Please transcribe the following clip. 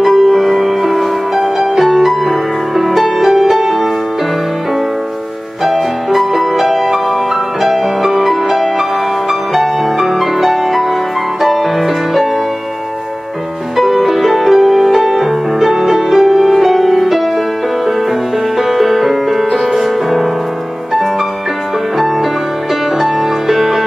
(no speech)